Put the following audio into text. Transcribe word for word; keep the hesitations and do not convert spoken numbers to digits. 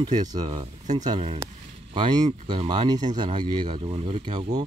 에서 생산을 과잉 많이 생산하기 위해 가지고는 이렇게 하고.